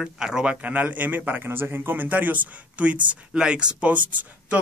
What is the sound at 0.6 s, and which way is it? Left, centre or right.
A man's voice, right.